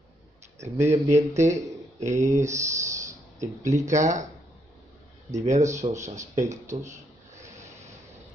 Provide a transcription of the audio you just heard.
El medio ambiente implica diversos aspectos.